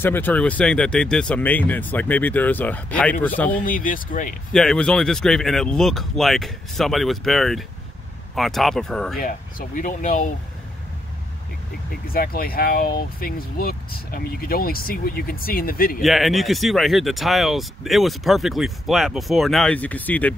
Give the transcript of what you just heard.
Cemetery was saying that they did some maintenance, like maybe there's a pipe or something. It was only this grave. Yeah, it was only this grave, and it looked like somebody was buried on top of her. Yeah, so we don't know exactly how things looked. I mean, you could only see what you can see in the video. Yeah, and you can see right here, the tiles, it was perfectly flat before. Now, as you can see, they